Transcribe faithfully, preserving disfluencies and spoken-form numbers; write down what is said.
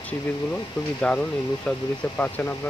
শিবিরগুলো খুবই দারুণ। এই নুসরাত বুটিক্সে পাচ্ছেন আপনারা।